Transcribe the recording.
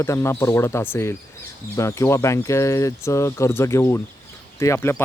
त्यांना परवडत असेल किंवा बँकेचं कर्ज घेऊन ते आपल्या.